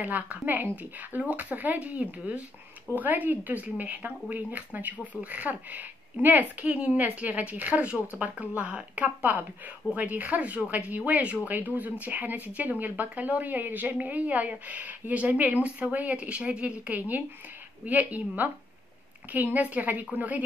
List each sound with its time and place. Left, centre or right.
0.0 s speech: right